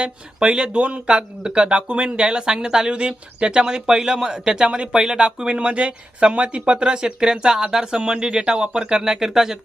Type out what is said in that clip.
पहिले दोन डॉक्युमेंट द्यायला सांगण्यात आले होते. त्याच्यामध्ये पहिलं डॉक्युमेंट म्हणजे संमतीपत्र, शेतकऱ्यांचा आधार संबंधी डेटा वापर करण्याकरिता.